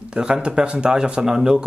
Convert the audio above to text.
Het rentepercentage, of dat nou